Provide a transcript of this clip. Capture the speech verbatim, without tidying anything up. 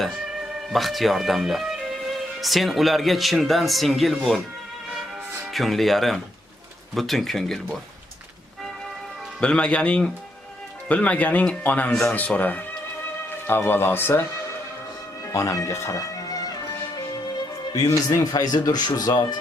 Baxtiyor damlar. Sen ularga chindan singil bo'l. Ko'ngli yarim, butun ko'ngil bo'l. Bilmaganing, bilmaganing onamdan so'ra. Avvalosi onamga qara. Uyimizning fayzidir shu zot.